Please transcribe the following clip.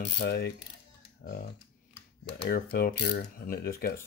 Intake, the air filter, and it just got